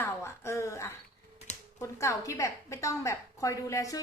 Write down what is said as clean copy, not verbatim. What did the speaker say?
อ่ะ เอออะ คนเก่าที่แบบไม่ต้องแบบคอยดูแลช่วย